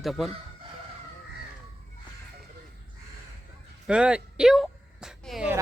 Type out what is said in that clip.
आपण.